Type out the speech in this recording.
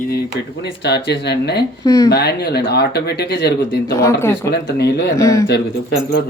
ఇది పెట్టుకుని స్టార్ట్ చేసిన వెంటనే మాన్యువల్ అండి, ఆటోమేటిక్ గా జరుగుద్ది. ఇంత వాటర్ తీసుకుని ఇంత నీళ్ళు ఎంత జరుగుద్ది. ఇప్పుడు అందులో.